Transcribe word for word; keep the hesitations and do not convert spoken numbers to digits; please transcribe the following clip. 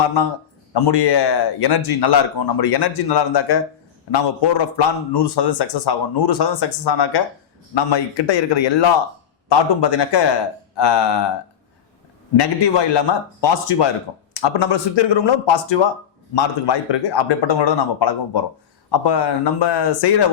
மாறினா நம்முடைய எனர்ஜி நல்லா இருக்கும். நம்முடைய எனர்ஜி நல்லா இருந்தாக்க நம்ம போடுற பிளான் நூறு சதவீதம் சக்ஸஸ் ஆகும். நூறு சதவீதம் சக்ஸஸ் ஆனாக்க நம்ம கிட்ட இருக்கிற எல்லா தாட்டும் பார்த்தீங்கன்னாக்க நெகட்டிவாக இல்லாமல் பாசிட்டிவாக இருக்கும். அப்போ நம்மளை சுற்றி இருக்கிறவங்களும் பாசிட்டிவாக மாறதுக்கு வாய்ப்பு இருக்குது. அப்படிப்பட்டவங்களோட தான் நம்ம பழகவும் போகிறோம். அப்போ நம்ம செய்கிற.